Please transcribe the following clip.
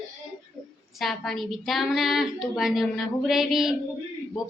ચા પાણી પીધા હમણાં, તુબાને હમણાં હુવરાવી.